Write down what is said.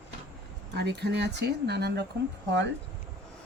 আর এখানে আছে নানান রকম ফল।